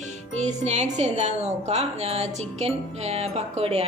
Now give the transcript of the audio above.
ഈ സ്നാക്സ് എന്താണെന്ന് നോക്കാം. ചിക്കൻ പക്കോടയാണ്.